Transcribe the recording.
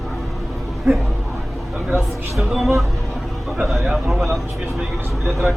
Ben biraz sıkıştırdım ama o kadar ya. Normal 65 beygir bile.